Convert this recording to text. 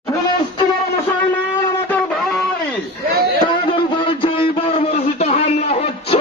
ফিলিস্তিনের মুসলমান আমাদের ভাই, তাদের উপর যেই বর্বরোচিত হামলা হচ্ছে।